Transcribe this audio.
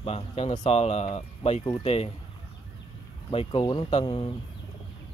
បាទអញ្ចឹងនៅសល់3គូទេ3គូហ្នឹងតឹង។